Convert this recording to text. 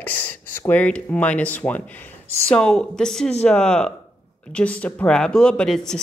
X squared minus 1. So this is just a parabola, but it's a